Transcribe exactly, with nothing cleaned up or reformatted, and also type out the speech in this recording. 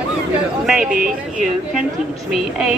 Maybe you can teach me a